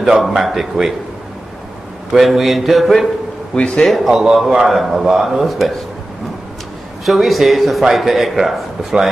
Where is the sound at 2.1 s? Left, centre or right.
Centre.